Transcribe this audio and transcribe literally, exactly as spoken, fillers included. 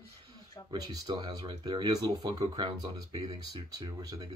Which he still has right there. He has little Funko crowns on his bathing suit too, which I think